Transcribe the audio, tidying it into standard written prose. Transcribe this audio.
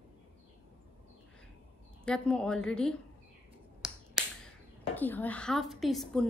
ইয়াত মই অলৰেডি কি হয়, হাফ টি স্পুন।